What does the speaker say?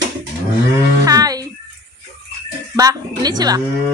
Hi. ബാ, എണീച്ച് വാ.